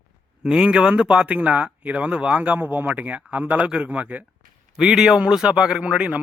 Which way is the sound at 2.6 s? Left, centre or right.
Right.